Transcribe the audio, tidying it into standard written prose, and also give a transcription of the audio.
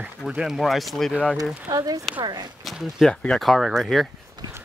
We're getting more isolated out here. Oh, there's car wreck. Yeah, we got car wreck right here.